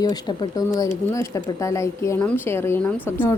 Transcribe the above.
ഇഷ്ടപ്പെട്ടു എന്ന് കരുതുന്നു. ഇഷ്ടപ്പെട്ടാൽ ലൈക്ക് ചെയ്യണം, ഷെയർ ചെയ്യണം, സബ്സ്ക്രൈബ്.